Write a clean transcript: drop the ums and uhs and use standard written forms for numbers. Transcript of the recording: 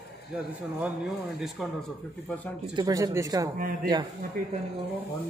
Yeah, this one all new and discount also 50%. 50% discount. Yeah. Nakita ni Omar.